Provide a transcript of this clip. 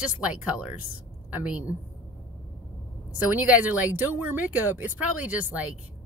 Just light colors. I mean, so when you guys are like, don't wear makeup, it's probably just like